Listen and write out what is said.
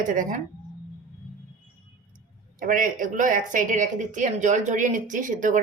দেখেন, এবারে এগুলো এক সাইডে রেখে দিচ্ছি। আমি জল ঝরিয়ে নিচ্ছি সিদ্ধ করে।